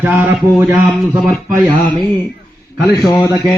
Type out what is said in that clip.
పూజాం సమర్పయామి. కలశోదకే.